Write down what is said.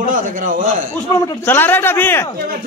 चला रे अभी।